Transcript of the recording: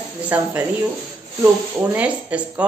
de Sant Feliu, Club Unes, Escola.